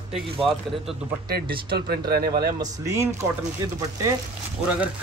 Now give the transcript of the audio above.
दुपट्टे की बात करें तो दुपट्टे डिजिटल प्रिंट रहने वाले हैं, मसलिन कॉटन के दुपट्टे। और अगर